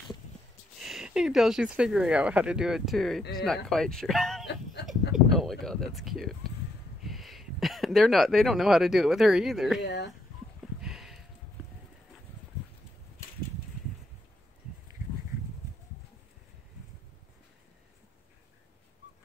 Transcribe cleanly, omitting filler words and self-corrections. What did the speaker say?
You can tell she's figuring out how to do it too. She's not quite sure. Oh my God, that's cute. They don't know how to do it with her either. Yeah.